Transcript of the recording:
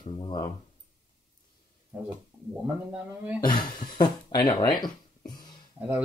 From Willow. There was a woman in that movie? I know, right? I thought it